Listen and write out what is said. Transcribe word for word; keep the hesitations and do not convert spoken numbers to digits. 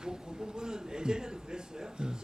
그, 그 부분은 예전에도 그랬어요.